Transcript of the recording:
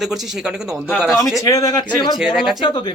করছি সেই কারণে কিন্তু অন্ধকার আসছে। তো আমি ছেড়ে দেখাচ্ছি এবার ছেড়ে দেখাচ্ছি। তো।